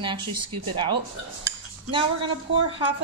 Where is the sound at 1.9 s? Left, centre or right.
Centre.